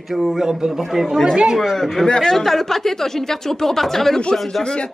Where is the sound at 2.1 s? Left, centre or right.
Centre.